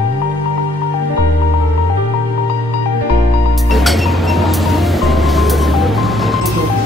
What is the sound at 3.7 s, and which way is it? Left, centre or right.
Music, centre.